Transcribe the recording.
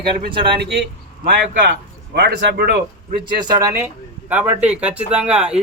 కల్పించడానికి మా యొక్క వార్డు సభ్యుడు కృషి చేస్తాడని, కాబట్టి ఖచ్చితంగా.